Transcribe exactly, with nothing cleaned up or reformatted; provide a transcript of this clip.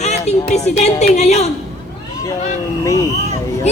Ating presidente ngayon. Xiaomi. Ayan.